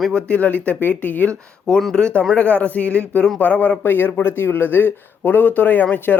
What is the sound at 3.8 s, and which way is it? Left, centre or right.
Speech, left.